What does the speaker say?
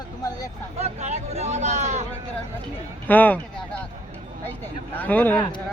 तुम्हाला एक सांगतो. हां, हो ना.